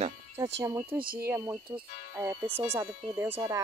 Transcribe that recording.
Já tinha muitos dias, muitas pessoas usadas por Deus orar.